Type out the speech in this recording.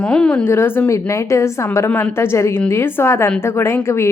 ముందు రోజు mid night సంబరం అంతా జరిగింది. సో అదంతా కూడా ఇంకా.